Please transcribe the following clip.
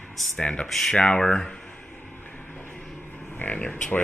Stand-up shower and your toilet.